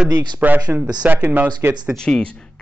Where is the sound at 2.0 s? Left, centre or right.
Centre.